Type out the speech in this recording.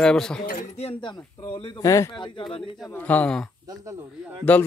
Driver साहब हैं? हाँ, दल।